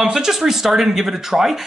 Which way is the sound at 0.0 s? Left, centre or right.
Centre.